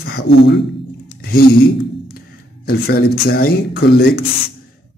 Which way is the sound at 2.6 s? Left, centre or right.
Left.